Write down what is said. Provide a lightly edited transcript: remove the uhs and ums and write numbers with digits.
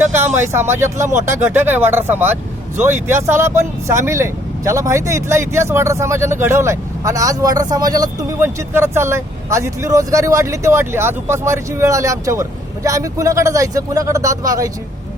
काम आहे, समाजातला मोठा घटक आहे वडार समाज, जो इतिहासाला पण सामील आहे, ज्याला माहिती आहे इथला इतिहास वडार समाजानं घडवलाय. आणि आज वडार समाजाला तुम्ही वंचित करत चाललाय. आज इथली रोजगारी वाढली ते वाढली, आज उपासमारीची वेळ आली आमच्यावर. म्हणजे आम्ही कुणाकडे जायचं, कुणाकडे दात मागायची?